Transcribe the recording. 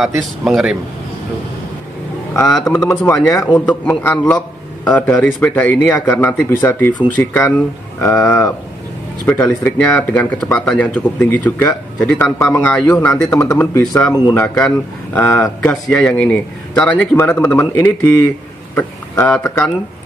Otomatis mengerem. Teman-teman semuanya, untuk mengunlock dari sepeda ini agar nanti bisa difungsikan sepeda listriknya dengan kecepatan yang cukup tinggi juga. Jadi tanpa mengayuh nanti teman-teman bisa menggunakan gasnya yang ini. Caranya gimana teman-teman? Ini ditekan.